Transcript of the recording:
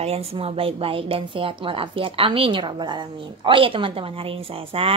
Kalian semua baik-baik dan sehat walafiat. Amin ya rabbal alamin. Oh ya teman-teman, hari ini saya